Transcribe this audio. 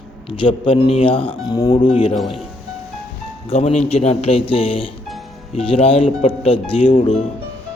జెఫన్యా 3:20 గమనించినట్లయితే ఇజ్రాయెల్ పట్ల దేవుడు.